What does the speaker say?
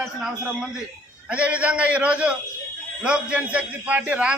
అవసరం ఉంది. అదేవిధంగా ఈరోజు లోక్ జనశక్తి పార్టీ రామ్.